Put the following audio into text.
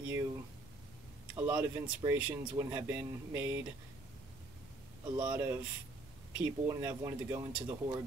You, a lot of inspirations wouldn't have been made. A lot of people wouldn't have wanted to go into the horror.